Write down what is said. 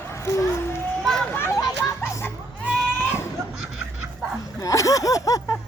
บอกว่าอย่าโยนใส่ฉันเอง